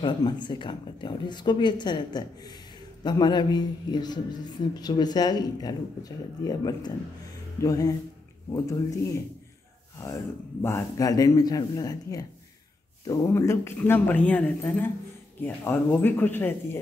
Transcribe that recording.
थोड़ा मन से काम करते हैं और इसको भी अच्छा रहता है। तो हमारा भी ये सब सुबह से आ गई, झाड़ू पोछा कर दिया, बर्तन जो हैं वो धुल दिए और बाहर गार्डन में झाड़ू लगा दिया। तो वो मतलब कितना बढ़िया रहता है ना कि, और वो भी खुश रहती है।